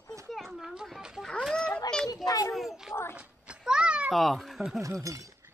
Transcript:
Oh.